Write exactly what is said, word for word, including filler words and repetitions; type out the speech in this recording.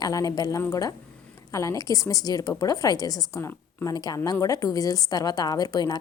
అలానే బెల్లం కూడా, అలానే కిస్మిస్ జీడిపప్పు కూడా ఫ్రై చేసేసుకున్నాం. మనకి అన్నం కూడా టూ విజిల్స్ తర్వాత ఆవిరిపోయినాక.